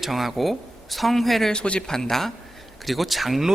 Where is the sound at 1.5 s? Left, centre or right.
Left.